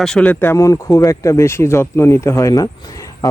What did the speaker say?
আসলে তেমন খুব একটা বেশি যত্ন নিতে হয় না।